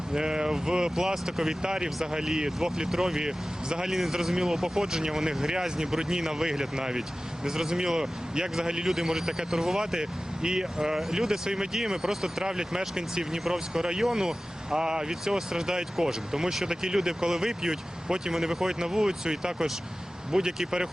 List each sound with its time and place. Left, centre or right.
0.1 s speech: centre
3.8 s a man's voice: centre